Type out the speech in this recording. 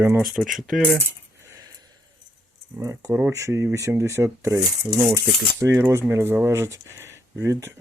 94, коротший 83. Знову ж таки, цей розмір залежить від